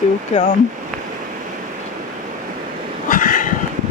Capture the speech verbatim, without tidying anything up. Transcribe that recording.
Океан.